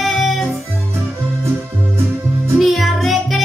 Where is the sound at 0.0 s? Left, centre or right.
Centre.